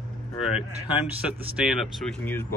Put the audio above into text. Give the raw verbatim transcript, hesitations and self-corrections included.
All right, time to set the stand up so we can use both.